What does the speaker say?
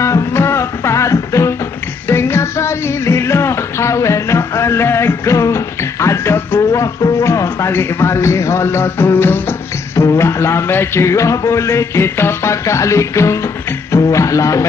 Lamo patuh denge sari lilo hawe nok lekung. Ado kuoh-kuoh tarik mari holo turung. Buak lame ceroh buleh kito pakak likung. Buak lame.